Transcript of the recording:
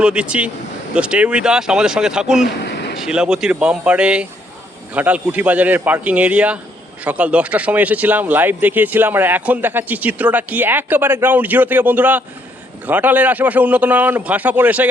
দিচ্ছি। তো stay with us, আমাদের সঙ্গে থাকুন। শিলাবতীর বাম পাড়ে ঘাটাল কুঠি বাজারের পার্কিং এরিয়া। সকাল 10টার সময় এসেছিলাম, লাইভ দেখিয়েছিলাম, আর এখন দেখাচ্ছি চিত্রটা কি একেবারে গ্রাউন্ড জিরো থেকে। বন্ধুরা, ঘাটালের আশেপাশে উন্নত নয়ন ভাষা পড়ে এসে।